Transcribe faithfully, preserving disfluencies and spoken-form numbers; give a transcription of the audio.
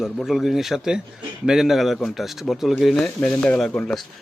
Bottle গ্রিনের সাথে magenta colour contrast, bottle গ্রিনে magenta colour contrast.